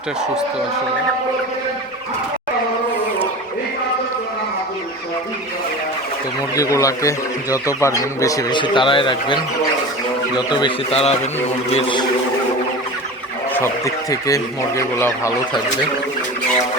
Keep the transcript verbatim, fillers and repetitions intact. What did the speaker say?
সুস্থ আসলে। তো মুরগিগুলাকে যত পারবেন বেশি বেশি তাড়ায় রাখবেন, যত বেশি তাড়াবেন মুরগির সব দিক থেকে মুরগিগুলা ভালো থাকবে।